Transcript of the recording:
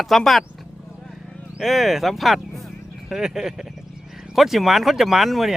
สัมผัส สัมผัส คนสิหมาน คนจะหมานมื้อนี้